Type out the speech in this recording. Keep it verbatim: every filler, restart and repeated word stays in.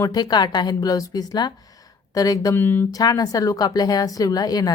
मोठे काट आहेत ब्लाऊज पीसला, तर एकदम छान असा लुक आपल्या ह्या स्लीवला येणार.